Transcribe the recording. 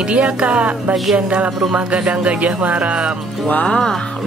Dia Kak, bagian dalam rumah Gadang Gajah Maram. Wah,